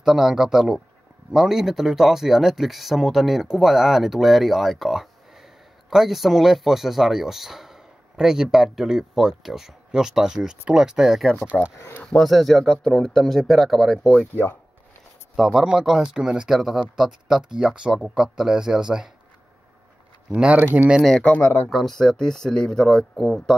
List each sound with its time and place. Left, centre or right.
0.0 s speech: centre
14.3 s speech: left
15.3 s speech: centre
20.2 s speech: centre
21.2 s speech: centre
21.6 s speech: centre